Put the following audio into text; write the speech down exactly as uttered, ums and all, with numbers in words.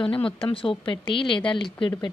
మొత్తం సోప్ పెట్టి లేదా లిక్విడ్ పెట్టి.